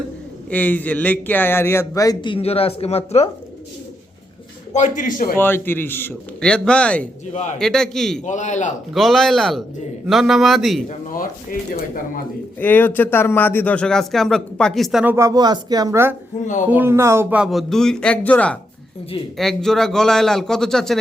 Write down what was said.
এই যে লেকে আয়া রিয়াদ ভাই, তিন জোড়া আজকে মাত্র 3500 ভাই। 3500। রিয়াদ ভাই, জি ভাই। এটা কি? গলায় লাল। গলায় লাল। জি। নর না মাদি? এটা নর, এই যে ভাই তার মাদি। এই হচ্ছে তার মাদি। দর্শক, আজকে আমরা পাকিস্তানও পাবো, আজকে আমরা খুলনাও পাবো। খুলনাও পাবো। দুই এক জোড়া। জি। এক জোড়া গলায় লাল। কত চাচ্ছেন?